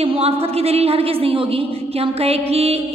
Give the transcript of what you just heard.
मुआफ़क़त की दलील हरगिज़ नहीं होगी कि हम कहें कि।